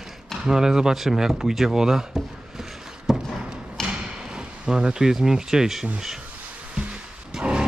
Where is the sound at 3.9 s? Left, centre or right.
Centre.